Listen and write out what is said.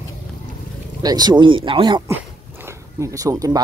Để xuồng gì nổi không? Mình cái xuồng trên bờ.